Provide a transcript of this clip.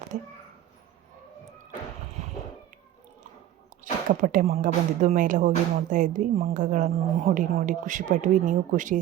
ಸಿಕ್ಕಾಪಟ್ಟೆ ಮಂಗ ಬಂದಿದ್ದು. ಮೇಲೆ ಹೋಗಿ ನೋಡ್ತಾ ಇದ್ವಿ. ಮಂಗಗಳನ್ನು ನೋಡಿ ನೋಡಿ ಖುಷಿಪಟ್ವಿ. ನೀವು ಖುಷಿ.